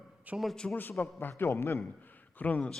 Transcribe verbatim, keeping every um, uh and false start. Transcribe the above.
정말 죽을 수밖에 없는 그런.